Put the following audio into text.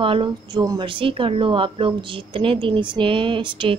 लो, जो मर्ज़ी कर लो आप लोग, जितने दिन इसने स्टे।